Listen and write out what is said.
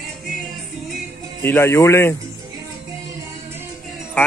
Y la Yule.